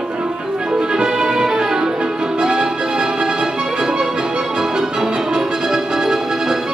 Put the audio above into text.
(no speech)